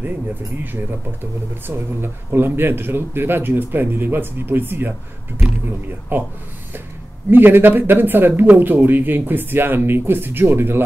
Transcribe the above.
Degna, felice, in rapporto con le persone, con l'ambiente. C'erano tutte le pagine splendide, quasi di poesia più che di economia. Oh. Mi viene da pensare a due autori che in questi anni, in questi giorni tra